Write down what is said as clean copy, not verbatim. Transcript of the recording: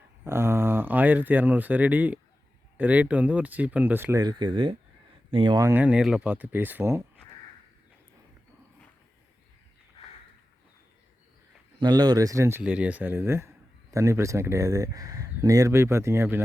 1200 சதுரடி. ரேட் வந்து ஒரு சீப் அண்ட் பெஸ்ட்டில் இருக்குது. நீங்கள் வாங்க, நேரில் பார்த்து பேசுவோம். நல்ல ஒரு residential area sir இது. தண்ணி பிரச்சனை கிடையாது. நியர்பை பார்த்தீங்க அப்படின்னா.